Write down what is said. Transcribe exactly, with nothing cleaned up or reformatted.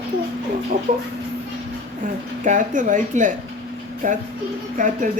കാറ്റ് റൈറ്റിലെ കാറ്റ് കാറ്റ്.